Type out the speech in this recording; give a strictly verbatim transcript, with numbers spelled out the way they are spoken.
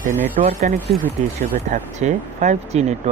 Network connectivity হিসেবে থাকছে five G network.